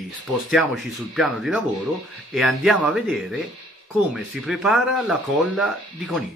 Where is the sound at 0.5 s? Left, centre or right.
Centre.